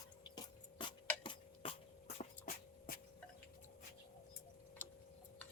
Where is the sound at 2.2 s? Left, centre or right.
Left.